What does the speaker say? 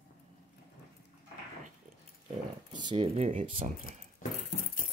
Yeah, see, it did hit something.